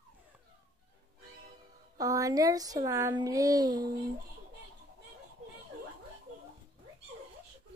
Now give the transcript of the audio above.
وهنرسم عاملين.